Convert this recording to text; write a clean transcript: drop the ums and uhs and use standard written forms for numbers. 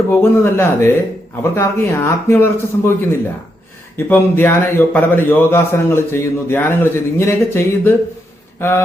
പോകുന്നതല്ലാതെ അവർക്കാർക്കും ഈ ആത്മീയ വളർച്ച സംഭവിക്കുന്നില്ല. ഇപ്പം പല പല യോഗാസനങ്ങൾ ചെയ്യുന്നു, ധ്യാനങ്ങൾ ചെയ്യുന്നു, ഇങ്ങനെയൊക്കെ ചെയ്ത്.